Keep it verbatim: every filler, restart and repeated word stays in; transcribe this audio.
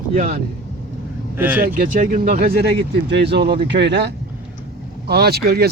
Yani. Geçen, Evet. geçen gün Nakazer'e gittim Feyzioğlu'nun köyüne. Ağaç gölgesi.